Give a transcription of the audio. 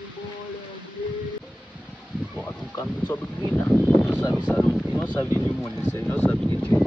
Bɔt a dɔn kam mit ɔp grina. Yu nɔ sabi Salon, yu nɔ sabi di nyu mɔni sɛf, yu nɔ sabi di chenj.